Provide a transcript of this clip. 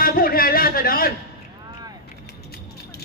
ผู้แทนราษฎร